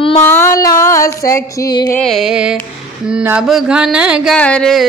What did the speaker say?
माला सखी हे, नव घन गर।